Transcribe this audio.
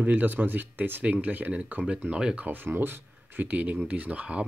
Will, dass man sich deswegen gleich eine komplett neue kaufen muss, für diejenigen, die es noch haben.